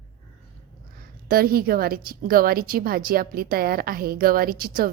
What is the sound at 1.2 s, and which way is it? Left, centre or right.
A woman's voice, right.